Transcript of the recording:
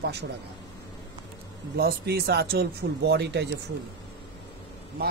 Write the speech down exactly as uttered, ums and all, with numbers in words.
পাঁচশো টাকা। Blouse piece, আঁচল, ফুল বডিটাই যে ফুল।